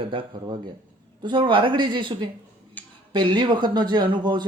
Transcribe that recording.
લદ્દાખ ફરવા ગયા, તો શું આપણે વારેઘડીએ જઈશું ત્યાં? પહેલી વખતનો જે અનુભવ છે.